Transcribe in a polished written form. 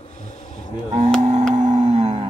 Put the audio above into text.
Сделаем.